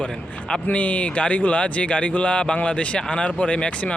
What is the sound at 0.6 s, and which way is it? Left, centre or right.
Speech, left.